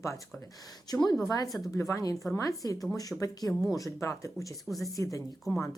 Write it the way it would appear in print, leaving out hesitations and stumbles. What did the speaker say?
Батькові. Чому відбувається дублювання інформації? Тому що батьки можуть брати участь у засіданні команди.